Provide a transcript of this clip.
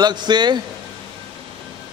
अलग से।